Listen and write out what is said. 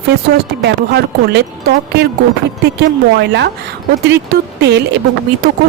Face ওয়াশটি ব্যবহার করলে ত্বকের গভীর থেকে ময়লা, অতিরিক্ত তেল এবং মৃতকোষ।